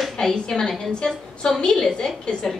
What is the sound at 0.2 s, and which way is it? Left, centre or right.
A woman's voice, centre.